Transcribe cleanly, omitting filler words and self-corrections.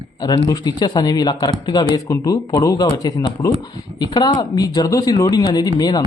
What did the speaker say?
రెండు స్టిచెస్ అనేవి ఇలా కరెక్ట్గా వేసుకుంటూ పొడవుగా వచ్చేసినప్పుడు ఇక్కడ మీ జర్దోసి లోడింగ్ అనేది మెయిన్.